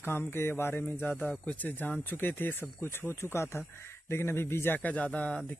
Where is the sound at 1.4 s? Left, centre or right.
Left.